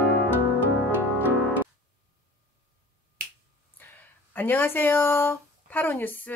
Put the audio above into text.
안녕하세요. 타로뉴스.